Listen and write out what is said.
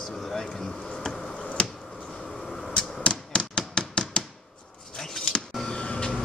So that I can.